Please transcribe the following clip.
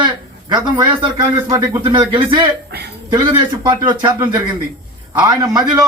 గతం వైఎస్ఆర్ కాంగ్రెస్ పార్టీ గుర్తు మీద గెలిచి తెలుగుదేశం పార్టీలో చేరడం జరిగింది. ఆయన మదిలో.